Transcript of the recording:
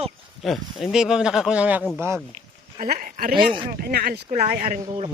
Eh, hindi ba nakakuha ng aking bag? Ala, ari ang inaalis ko lang ay aring gulok.